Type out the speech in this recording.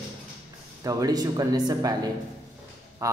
तो वीडियो शुरू करने से पहले।